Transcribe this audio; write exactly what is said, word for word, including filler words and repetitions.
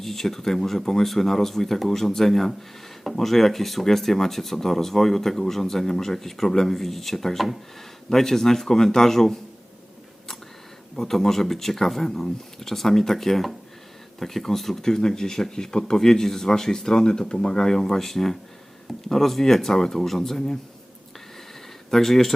Widzicie tutaj może pomysły na rozwój tego urządzenia, może jakieś sugestie macie co do rozwoju tego urządzenia, może jakieś problemy widzicie, także dajcie znać w komentarzu, bo to może być ciekawe. No, czasami takie, takie konstruktywne gdzieś jakieś podpowiedzi z waszej strony to pomagają właśnie no, rozwijać całe to urządzenie. Także jeszcze